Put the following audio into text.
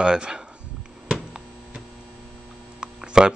5.